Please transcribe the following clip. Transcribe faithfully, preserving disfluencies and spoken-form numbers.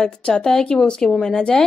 चाहता है कि वो उसके मुंह में ना जाए।